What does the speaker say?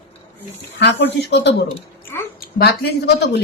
হা করছিস কত বড়, ভাত লিয়েছিস কতগুলি।